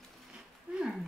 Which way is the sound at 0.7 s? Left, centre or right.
Right.